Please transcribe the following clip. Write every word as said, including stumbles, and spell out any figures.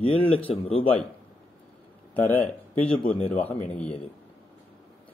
ஏழு லட்சம் ரூபாய் தர பீஜப்பூர் நிர்வாகம் இணங்கியது.